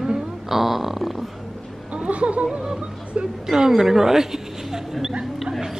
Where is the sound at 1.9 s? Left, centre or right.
Right.